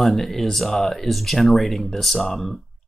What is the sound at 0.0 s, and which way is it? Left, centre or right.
Speech, centre.